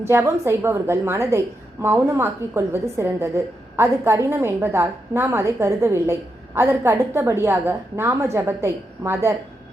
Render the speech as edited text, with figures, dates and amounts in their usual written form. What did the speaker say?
ஜபம் செய்பவர்கள் மனதை மௌனமாக்கிக் கொள்வது சிறந்தது. அது கடினம் என்பதால் நாம் அதை கருதவில்லை. அதற்கு அடுத்தபடியாக நாம ஜபத்தை மதர்.